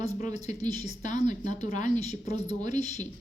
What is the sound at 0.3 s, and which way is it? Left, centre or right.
A woman's voice, left.